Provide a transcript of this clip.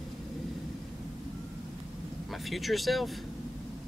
My future self?